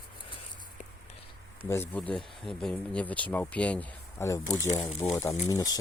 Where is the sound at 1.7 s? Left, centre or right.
Centre.